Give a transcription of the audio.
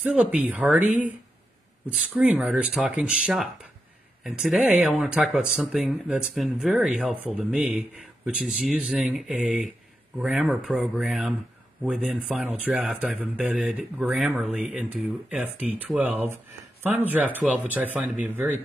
Philip E. Hardy with Screenwriters Talking Shop. And today I want to talk about something that's been very helpful to me, which is using a grammar program within Final Draft. I've embedded Grammarly into FD12, Final Draft 12, which I find to be a very